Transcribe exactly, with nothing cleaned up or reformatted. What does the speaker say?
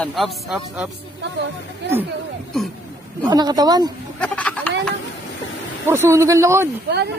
Ups, ups, ups. Tapos, kailan kayo uwi? Ano katawan? Mamaya na. Puro sunog ang loob. Wala.